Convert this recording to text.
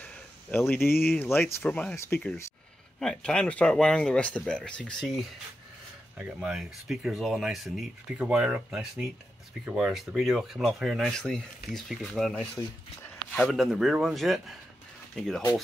LED lights for my speakers. All right, time to start wiring the rest of the battery. So you can see I got my speakers all nice and neat. Speaker wire up nice and neat. Speaker wires the radio coming off here nicely. These speakers run nicely. Haven't done the rear ones yet. You get a whole